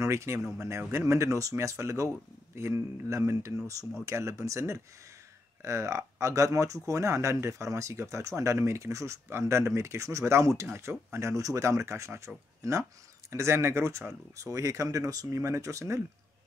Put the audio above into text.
Generic name ነው የምናየው። ግን ምንድን ነው እሱ የሚያስፈልገው? ይህን ለምንድን ነው እሱ ማወቅ ያለብን ስንል፣ አጋጥሟችሁ ከሆነ አንዳንድ ፋርማሲ ገብታችሁ አንዳንድ medication ኖች በጣም ውድ ናቸው፣ አንዳንዶቹ በጣም ርካሽ ናቸው እና እንደዚህ አይነት ነገሮች አሉ። So ይሄ ከምንድን ነው እሱ የሚመነጨው ስንል